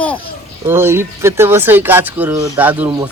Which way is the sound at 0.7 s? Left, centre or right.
Centre.